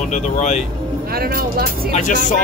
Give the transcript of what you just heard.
To the right. I don't know. Left I just saw.